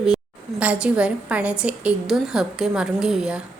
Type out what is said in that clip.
भाजीवर पाण्याचे 1-2 हबके मारून घेऊया.